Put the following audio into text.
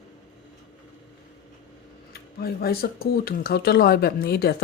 ปล่อยไว้สักครู่ถึงเขาจะลอยแบบนี้เดี๋ยว